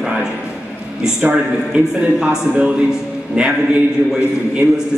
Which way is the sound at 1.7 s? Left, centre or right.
Centre.